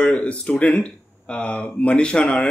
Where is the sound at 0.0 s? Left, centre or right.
Left.